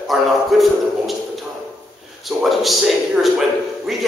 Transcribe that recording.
are not good for them most of the time. So what he's saying here is when we get